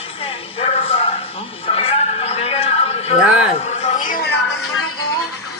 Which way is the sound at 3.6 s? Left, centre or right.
Left.